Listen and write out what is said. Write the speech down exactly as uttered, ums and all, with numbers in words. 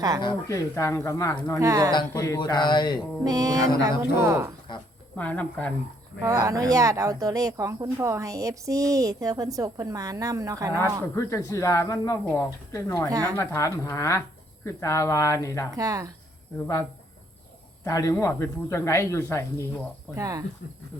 ค่ะ โอเคตังก็มาเนอน ค่ะ ตังคนภูไทย แม่นค่ะคุณพ่อ ครับ มานํกัน ขออนุญาตเอาตัวเลขของคุณพ่อให้ FC เธอเพิ่นสุกเพิ่นมานำเนาะค่ะ ครับ เนาะ ก็คือจังสีลามันมาบอกจักหน่อยนะ ค่ะ มาถามหา คือตาวานี่ล่ะ ค่ะ หรือว่าตาเลียงว่าเป็นผู้จังไหนอยู่ใส่นี่บอก ค่ะ